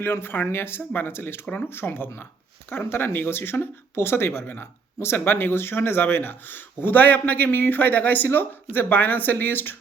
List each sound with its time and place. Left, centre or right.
0.0 s speech: left